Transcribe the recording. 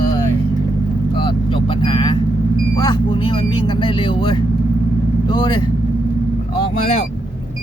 ย ก็จบปัญหา ว้าพวกนี้มันวิ่งกันได้เร็วเว้ย ดูดิ มันออกมาแล้ว